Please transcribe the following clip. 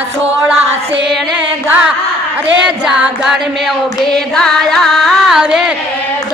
16 સેણે ગા રે જાગણ में ઉભી ગયા વે.